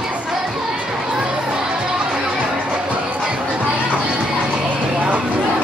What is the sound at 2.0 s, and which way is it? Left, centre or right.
Music, right.